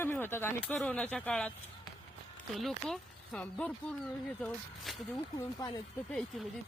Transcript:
कमी होतात. आणि करोनाच्या काळात लोक भरपूर ह्याचं म्हणजे उकळून पाण्यात प्यायचे म्हणजे.